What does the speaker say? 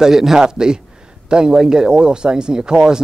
They didn't have the thing where you can get oil stains in your cars.